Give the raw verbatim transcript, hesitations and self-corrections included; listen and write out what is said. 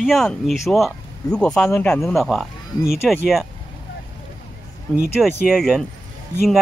际上，你说如果发生战争的话，你这些，你这些人应该。